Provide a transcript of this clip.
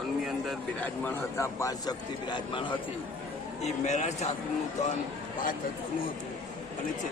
ની અંદર બિરાજમાન હતા, પાંચ શક્તિ બિરાજમાન હતી. એ મેરા ઠાકુરનું તન પાંચ તત્વનું હતું અને.